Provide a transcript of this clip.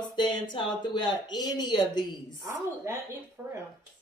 Stand tall throughout any of these. All that in prayer.